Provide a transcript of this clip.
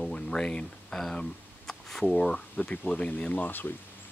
And rain for the people living in the in-law suite.